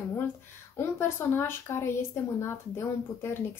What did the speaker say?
Mult, un personaj care este mânat de un puternic.